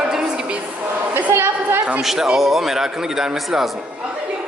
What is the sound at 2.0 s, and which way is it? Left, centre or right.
A woman's voice, centre.